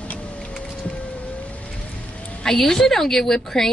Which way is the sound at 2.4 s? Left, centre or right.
Centre.